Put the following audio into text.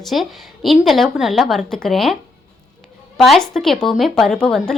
வச்சு இந்த அளவுக்கு நல்லா வறுத்துக்கிறேன். பாயசத்துக்கு எப்போவுமே பருப்பை வந்து